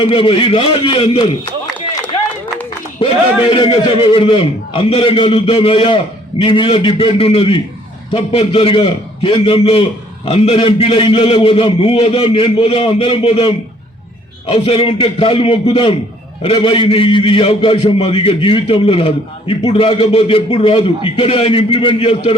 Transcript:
ఈ రాజు అందరు పెద్ద బహిరంగ సభ పెడదాం, అందరం కలుద్దాం. అయ్యా నీ మీద డిపెండ్ ఉన్నది, తప్పనిసరిగా కేంద్రంలో అందరు ఎంపీల ఇళ్లలో పోదాం, నువ్వు పోదాం, నేను పోదాం, అందరం పోదాం. అవసరం ఉంటే కాళ్ళు మొక్కుదాం. అరే భయ్, ఇది అవకాశం మాది ఇక జీవితంలో రాదు, ఇప్పుడు రాకపోతే ఎప్పుడు రాదు. ఇక్కడే ఆయన ఇంప్లిమెంట్ చేస్తాడు.